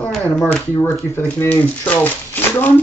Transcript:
And a marquee rookie for the Canadiens, Charles Hudon.